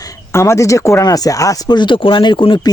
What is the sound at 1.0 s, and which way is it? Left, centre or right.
Speech, left.